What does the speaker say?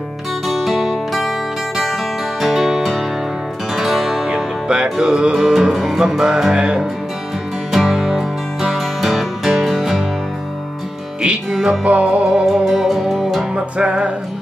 In the back of my mind, eating up all my time.